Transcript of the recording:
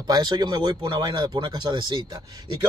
Para eso yo me voy por una vaina, por una casa de cita. ¿Y qué?